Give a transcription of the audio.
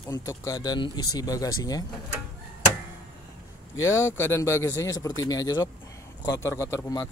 Untuk keadaan isi bagasinya. Ya, keadaan bagasinya seperti ini aja sob. Kotor-kotor pemakaian.